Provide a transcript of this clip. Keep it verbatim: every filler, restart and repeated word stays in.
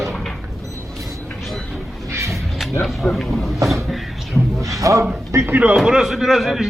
Abi bir kilo, burası biraz.